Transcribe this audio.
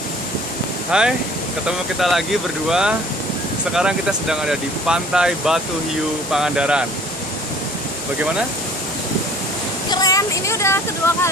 Hai, ketemu kita lagi berdua. Sekarang kita sedang ada di Pantai Batu Hiu, Pangandaran. Bagaimana? Keren, ini udah kedua kali.